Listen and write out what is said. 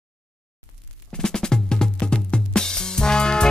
(no speech)